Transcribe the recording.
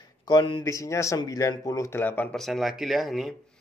Kondisinya 98% lagi ya ini.